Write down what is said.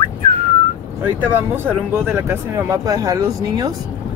Ahorita vamos al rumbo de la casa de mi mamá para dejar a los niños.